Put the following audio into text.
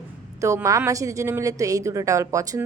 তো মা মাসি দুজনে মিলে তো এই দুটো টাওয়াল পছন্দ।